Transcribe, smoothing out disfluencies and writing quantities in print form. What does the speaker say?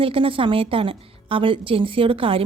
നിൽക്കുന്ന സമയത്താണ് അവൾ ജെൻസിയോട് കാര്യം.